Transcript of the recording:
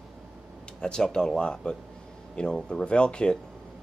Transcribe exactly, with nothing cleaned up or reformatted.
That's helped out a lot. But you know, the Revell kit.